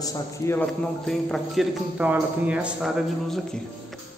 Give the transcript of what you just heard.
Essa aqui ela não tem para aquele quintal, ela tem essa área de luz aqui.